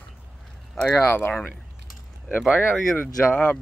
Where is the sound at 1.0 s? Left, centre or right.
Left.